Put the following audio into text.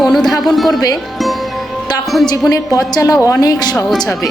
অনুধাবন করবে, তখন জীবনের পথ চলা অনেক সহজ হবে।